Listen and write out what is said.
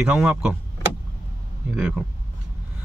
दिखाऊँ आपको, ये देखो।